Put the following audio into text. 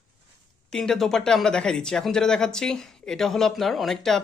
তিনটা দোপাট্টা আমরা দেখাই দিচ্ছি। এখন যেটা দেখাচ্ছি এটা হলো আপনার অনেকটা